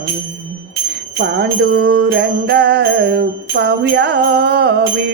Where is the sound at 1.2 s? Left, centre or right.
Right.